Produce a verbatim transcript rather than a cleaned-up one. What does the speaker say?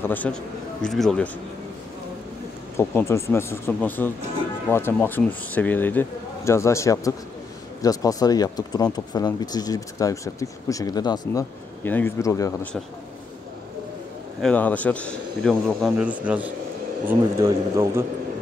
Arkadaşlar yüz bir oluyor. Top kontrolü sürmesi sıkılması zaten maksimum seviyedeydi. Biraz daha şey yaptık. Biraz pasları iyi yaptık. Duran top falan bitiriciliği bir tık daha yükselttik. Bu şekilde de aslında yine yüz bir oluyor arkadaşlar. Evet arkadaşlar, videomuzu noktalandırıyoruz. Biraz uzun bir video gibi de oldu.